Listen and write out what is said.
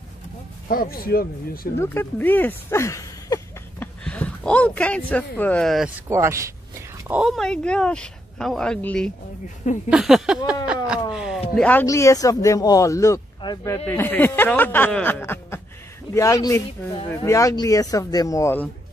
Halves yun. Yung Look at this. All kinds of squash. Oh my gosh, how ugly. Wow. The ugliest of them all. Look. I bet they taste so good. The ugliest of them all.